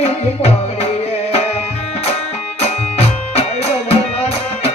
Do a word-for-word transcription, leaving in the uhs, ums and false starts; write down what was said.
ઝૂંપડીએ. આવી જાઓ ભોળાનાથ.